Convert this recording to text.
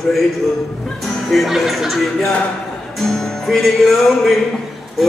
Cradle in West Virginia, feeling lonely.